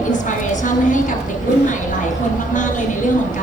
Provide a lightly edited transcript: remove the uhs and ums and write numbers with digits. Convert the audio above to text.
Inspiration ให้กับเด็กรุ่นใหม่หลายคนมาก ๆ เลยในเรื่องของการ